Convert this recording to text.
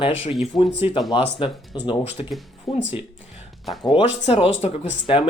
Її функції та, власне, знову ж таки, функції. Також це розвиток екосистеми.